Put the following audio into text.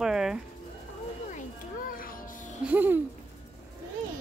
Oh my gosh.